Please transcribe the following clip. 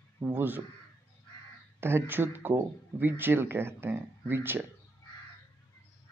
वुज़ू। तहज्जुद को विजिल कहते हैं, विजिल।